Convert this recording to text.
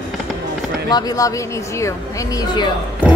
Lovey, lovey, it needs you. It needs you.